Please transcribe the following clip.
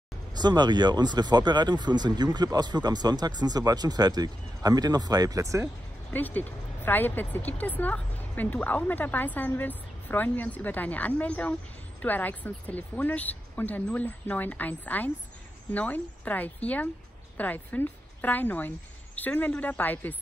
So Maria, unsere Vorbereitungen für unseren Jugendclub-Ausflug am Sonntag sind soweit schon fertig. Haben wir denn noch freie Plätze? Richtig, freie Plätze gibt es noch. Wenn du auch mit dabei sein willst, freuen wir uns über deine Anmeldung. Du erreichst uns telefonisch unter 0911 934 3539. Schön, wenn du dabei bist.